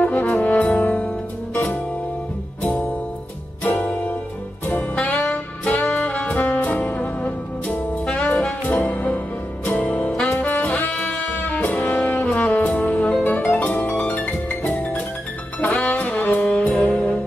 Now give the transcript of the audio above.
(no speech)